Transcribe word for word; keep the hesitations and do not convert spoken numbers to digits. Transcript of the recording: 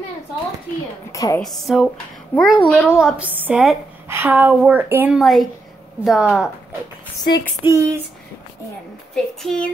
It's all up to you. Okay, so we're a little upset how we're in like the like sixties and fifteens.